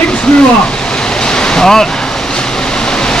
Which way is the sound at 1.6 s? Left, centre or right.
Centre.